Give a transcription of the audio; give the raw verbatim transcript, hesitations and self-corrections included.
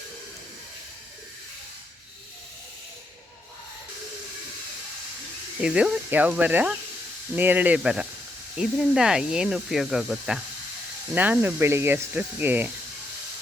ಇದು ಯಾವ ಬರ? ನೇರಳೆ ಬರ. ಇದರಿಂದ ಏನು ಉಪಯೋಗ ಗೊತ್ತಾ? ನಾನು ಬೆಳಿಗ್ಗೆ ಅಷ್ಟೊತ್ತಿಗೆ.